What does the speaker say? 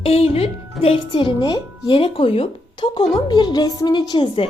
Eylül defterini yere koyup Toko'nun bir resmini çizdi.